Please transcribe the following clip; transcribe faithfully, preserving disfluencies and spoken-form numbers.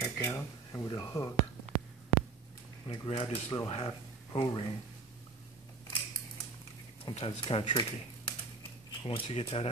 That down, and with a hook, I'm gonna grab this little half O-ring. Sometimes it's kinda tricky. But once you get that